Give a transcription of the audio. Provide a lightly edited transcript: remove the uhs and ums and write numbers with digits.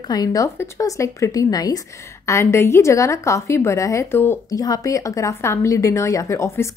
Kind of, which was like pretty nice. And ये जगह ना काफ़ी बड़ा है, तो यहाँ पे अगर आप फैमिली डिनर या फिर ऑफिस।